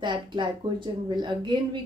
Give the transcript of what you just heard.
That glycogen will again be